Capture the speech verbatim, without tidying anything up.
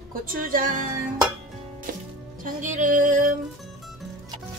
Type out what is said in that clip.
고추장, 참기름.